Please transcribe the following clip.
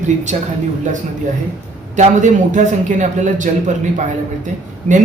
ब्रिजच्या खाली उल्हास नदी आहे, त्यामध्ये मोठ्या संख्येने आपल्याला जलपर्णी पाहायला मिळते.